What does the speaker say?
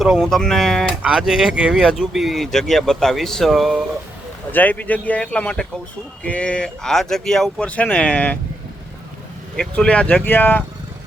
મિત્રો, હું તમને આજે એક એવી અજુબી જગ્યા બતાવીશ. અજાયબી જગ્યા એટલા માટે કહું છું કે આ જગ્યા ઉપર છે ને, એકચ્યુઅલી આ જગ્યા